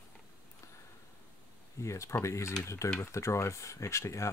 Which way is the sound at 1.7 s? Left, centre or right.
Left.